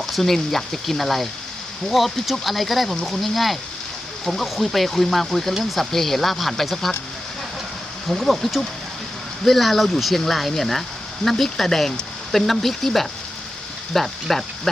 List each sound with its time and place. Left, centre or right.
0.0 s speech: centre
8.0 s speech: centre